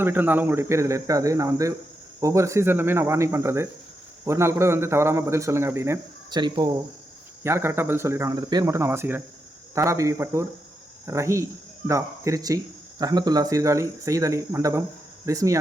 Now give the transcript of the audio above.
விட்டிருந்தாலும் உங்களுடைய பேர் இதில் இருக்காது. நான் வந்து ஒவ்வொரு சீசன்லுமே நான் வார்னிங் பண்ணுறது, ஒரு நாள் கூட வந்து தவறாமல் பதில் சொல்லுங்கள் அப்படின்னு. சரி, இப்போது யார் கரெக்டாக பதில் சொல்லியிருக்காங்கன்றது பேர் மட்டும் நான் வாசிக்கிறேன். தாரா பிவி பட்டூர், ரஹீதா திருச்சி, ரஹமத்துல்லா சீர்காழி, சயீத் அலி மண்டபம், ரிஸ்மியா.